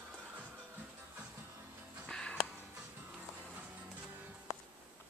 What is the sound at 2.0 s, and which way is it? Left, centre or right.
Music, centre.